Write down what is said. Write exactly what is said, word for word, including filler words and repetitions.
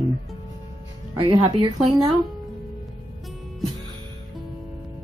Are you happy you're clean now?